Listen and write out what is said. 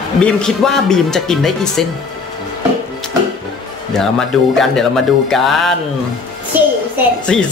บีมคิดว่าบีมจะกินได้กี่เส้น เดี๋ยวเรามาดูกัน เดี๋ยวเรามาดูกัน 4 เส้น 4